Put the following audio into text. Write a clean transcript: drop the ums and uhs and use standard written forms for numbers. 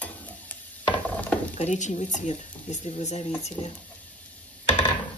Коричневый цвет, если вы заметили.